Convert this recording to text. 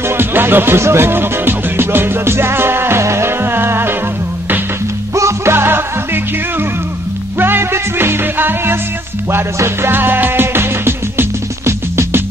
Enough respect. We run the town. Boof off lick you right between the eyes. What a surprise.